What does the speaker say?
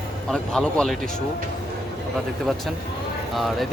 অনেক ভালো কোয়ালিটির শু আপনারা দেখতে পাচ্ছেন। আর।